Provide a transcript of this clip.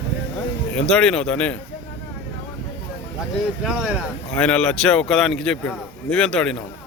ఎంత అడిగినావు దాన్ని? ఆయన 1,00,000 ఒక్కదానికి చెప్పిండు. నువ్వెంత అడిగినావు?